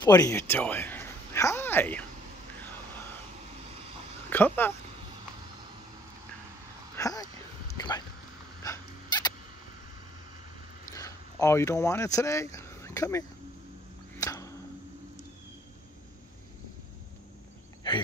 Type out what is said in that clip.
What are you doing? Hi. Come on. Hi. Come on. Oh, you don't want it today? Come here. Here you